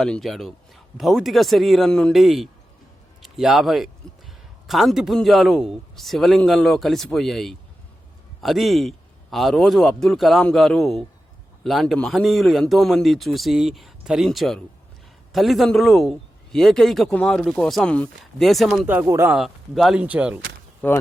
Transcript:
గాలించాడు. భౌతిక శరీరం నుండి 50 కాంతిపుంజాలు శివలింగంలో కలిసిపోయాయి. అది ఆ రోజు అబ్దుల్ కలాం గారు లాంటి మహనీయులు ఎంతోమంది చూసి తరించారు. తల్లిదండ్రులు ఏకైక కుమారుడి కోసం దేశమంతా కూడా గాలించారు.